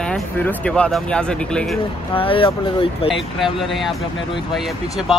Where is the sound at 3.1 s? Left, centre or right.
Centre.